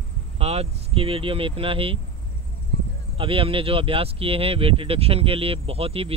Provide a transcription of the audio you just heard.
आज की वीडियो में इतना ही। अभी हमने जो अभ्यास किए हैं वेट रिडक्शन के लिए बहुत ही।